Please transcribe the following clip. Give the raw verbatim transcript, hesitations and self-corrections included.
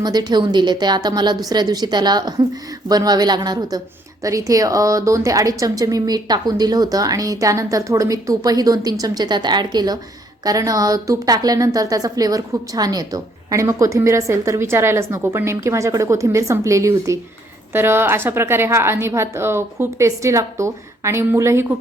मध्ये ठेवून दिले. ते आता मला दुसऱ्या दिवशी त्याला बनवावे लागणार होतं. तर इथे दोन ते अडीच चमचे मी मीठ टाकून दिलं होतं आणि त्यानंतर थोडं मी तूपही दोन तीन चमचे त्यात ॲड केलं, कारण तूप टाकल्यानंतर त्याचा फ्लेवर खूप छान येतो. आणि मग कोथिंबीर असेल तर विचारायलाच नको, पण नेमकी माझ्याकडे कोथिंबीर संपलेली होती. तर अशा प्रकारे हा आणि भात खूप टेस्टी लागतो आणि मुलंही खूप.